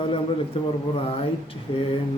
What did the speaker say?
তাহলে আমরা লিখতে পারবো রাইট হ্যান্ড।